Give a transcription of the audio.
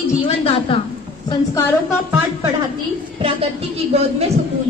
जीवनदाता, संस्कारों का पाठ पढ़ाती, प्रकृति की गोद में सुकून।